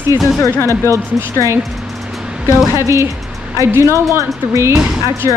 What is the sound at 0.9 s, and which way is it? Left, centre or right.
Speech, right.